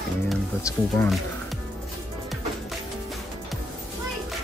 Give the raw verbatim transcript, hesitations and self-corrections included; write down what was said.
And let's move on.